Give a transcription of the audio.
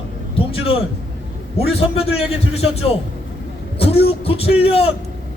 동지들, 우리 선배들 얘기 들으셨죠? 96, 97년.